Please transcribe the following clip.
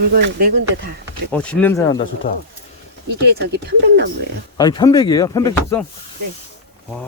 이건 네 군데 다. 집 냄새 난다. 좋다. 이게 저기 편백나무예요. 아니, 편백이에요? 편백 집성? 네. 와.